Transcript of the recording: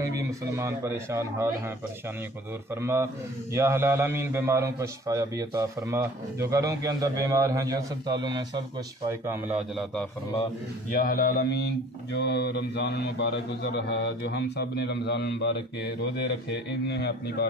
भी मुसलमान परेशान हाल हैं, परेशानियों को दूर फरमा। या आलमीन, बीमारों को शिफा भी अता फरमा। जो घरों के अंदर बीमार हैं, जो अस्पतालों में, सबको शिफा कामिला अता फरमा। या आलमीन, जो रमज़ान मुबारक गुजर रहा है, जो हम सब ने रमज़ान मुबारक के रोज़े रखे, इन्हें अपनी।